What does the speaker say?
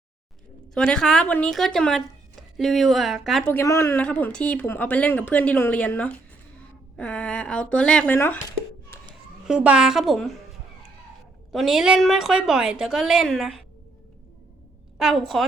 สวัสดีครับ วันนี้ก็จะมา รีวิวการ์ดโปเกมอนนะครับผมที่ผมเอาไปเล่นกับเพื่อนที่โรงเรียนเนาะ เอาตัวแรกเลยเนาะ ฮูบาครับผม ตัวนี้เล่นไม่ค่อยบ่อย แต่ก็เล่นนะ ผมขอ